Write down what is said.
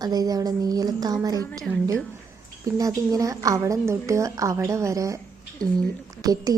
അതായത് അവിടെ നീലത്താമരയൊക്കെ ഉണ്ട്. പിന്നെ അതിങ്ങനെ അവിടം തൊട്ട് അവിടെ വരെ ഈ കെട്ടി.